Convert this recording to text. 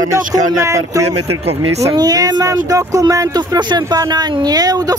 Mieszkania parkujemy tylko w miejscach Nie mam dokumentów, proszę pana, nie udostępniam.